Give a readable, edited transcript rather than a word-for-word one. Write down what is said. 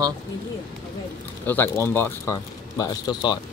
Huh? It was like one boxcar, but I still saw it.